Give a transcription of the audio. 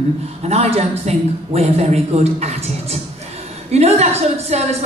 And I don't think we're very good at it. You know that sort of service.